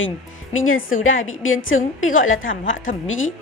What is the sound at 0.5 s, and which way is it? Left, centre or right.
Speech, left.